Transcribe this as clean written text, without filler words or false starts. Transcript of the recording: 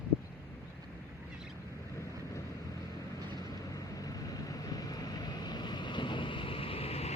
(no speech)